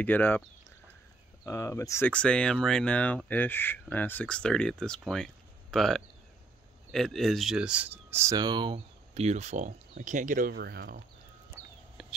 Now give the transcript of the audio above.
Get up. It's 6 a.m. right now ish, 6:30 at this point, but it is just so beautiful. I can't get over how